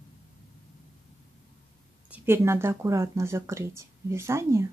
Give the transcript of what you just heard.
Теперь надо аккуратно закрыть вязание.